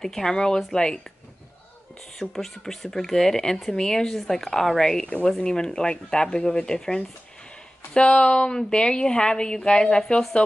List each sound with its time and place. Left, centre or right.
0.0 s speech: centre
2.1 s speech: centre
5.0 s speech: left
5.3 s speech: centre